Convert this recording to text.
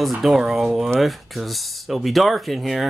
Close the door all the way, because it'll be dark in here.